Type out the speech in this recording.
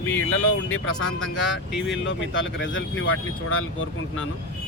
మీ ఇళ్లలో ఉండి ప్రశాంతంగా టీవీల్లో మీ తాలూకు రిజల్ట్ని వాటిని చూడాలని కోరుకుంటున్నాను.